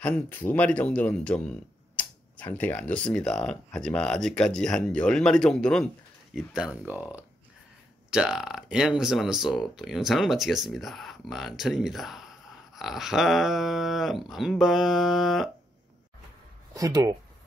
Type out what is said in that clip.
한 두 마리 정도는 좀 상태가 안 좋습니다. 하지만 아직까지 한 10마리 정도는 있다는 것. 자, 영양말씀으로서 동영상을 마치겠습니다. 만천입니다. 아하, 만바. 구독.